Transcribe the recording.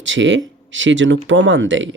সে যেন প্রমাণ দেয়।